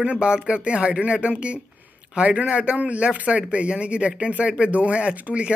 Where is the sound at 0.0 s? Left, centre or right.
Right.